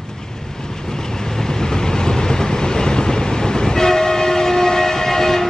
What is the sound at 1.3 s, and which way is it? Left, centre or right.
Train, centre.